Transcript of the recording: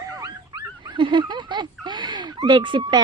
เด็ก